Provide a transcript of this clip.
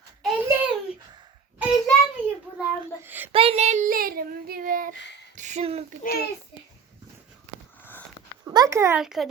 Elim. Ellemiyor bulandı. Ben ellerim bir ver. Şunu bir Neyse. Bakın arkadaşlar.